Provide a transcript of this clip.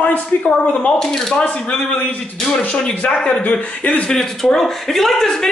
Find speaker wire with a multimeter is honestly really, really easy to do, and I've shown you exactly how to do it in this video tutorial. If you like this video,